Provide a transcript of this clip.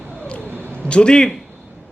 যদি।